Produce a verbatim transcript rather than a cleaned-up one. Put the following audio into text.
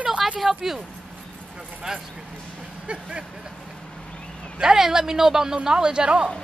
You know I can help you. Because I'm asking you. That didn't let me know about no knowledge at all.